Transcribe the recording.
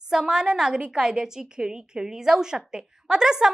समान नागरिक कायद्याची खेळी खेळली जाऊ शकते. मात्र